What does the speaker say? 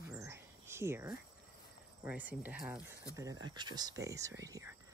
Over here, where I seem to have a bit of extra space right here.